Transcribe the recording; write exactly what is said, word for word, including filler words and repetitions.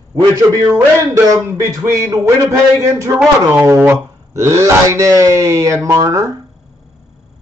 Which will be random between Winnipeg and Toronto. Laine and Marner.